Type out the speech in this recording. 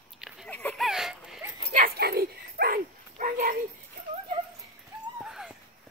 Yes, Gabby! Run! Run, Gabby! Come on, Gabby! Come on!